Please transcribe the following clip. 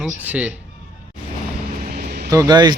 છે. તો ગાઈસ.